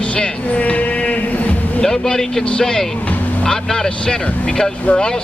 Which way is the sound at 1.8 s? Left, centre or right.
Centre.